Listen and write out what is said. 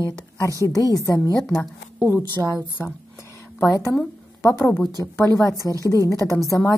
Орхидеи заметно улучшаются. Поэтому попробуйте поливать свои орхидеи методом замачивания.